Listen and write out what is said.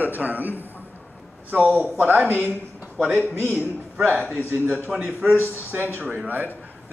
Term. So what it means, FRET, is in the 21st century, right?